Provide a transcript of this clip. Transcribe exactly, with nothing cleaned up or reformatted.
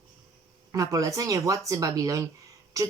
Na polecenie władcy Babilończyków.